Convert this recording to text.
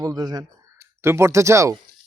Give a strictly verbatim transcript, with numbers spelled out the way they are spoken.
বলতেছেন। তুমি পড়তে চাও?